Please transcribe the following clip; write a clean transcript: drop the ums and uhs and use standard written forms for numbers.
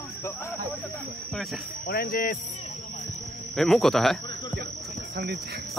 お願いします。オレンジです。え、もう答え？いや、3連チャン。